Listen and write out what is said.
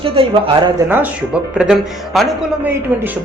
దైవ ఆరాధన శుభప్రదం. అనుకూలమైనటువంటి శుభ.